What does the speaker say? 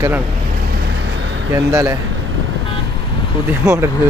എന്താല്ലേ പുതിയ മോഡൽ.